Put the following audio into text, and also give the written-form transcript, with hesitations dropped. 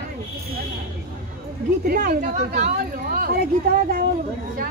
गीत ना आवेला। अरे गीतवा गाओ।